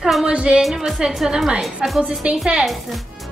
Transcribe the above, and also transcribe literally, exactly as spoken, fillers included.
Ficar homogêneo, você adiciona mais. A consistência é essa.